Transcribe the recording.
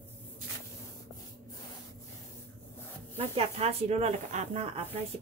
หลังจากทาสีเรียบร้อยแล้วก็อาบน้ำอาบในสิ